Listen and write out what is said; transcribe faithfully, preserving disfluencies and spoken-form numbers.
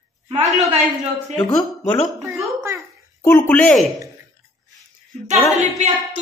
मांग लो गाइस लोग से। डुगू बोलो कुलकुले। दस रुपया।